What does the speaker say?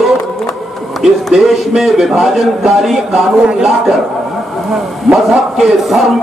इस देश में विभाजनकारी कानून लाकर मजहब के धर्म।